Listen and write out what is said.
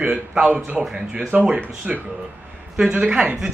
了大陆之后，可能觉得生活也不适合，所以就是看你自己。